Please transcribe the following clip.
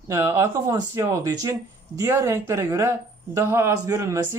Arka fon siyah olduğu için diğer renklere göre daha az görünmesi.